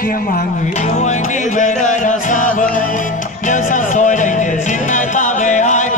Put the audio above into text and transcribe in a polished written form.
Kia mà người yêu anh đi về nơi nào xa vời, nếu xa xôi đành để riêng hai ta về hai.